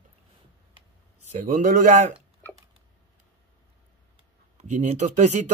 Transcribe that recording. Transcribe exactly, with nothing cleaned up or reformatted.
Segundo lugar, quinientos pesitos.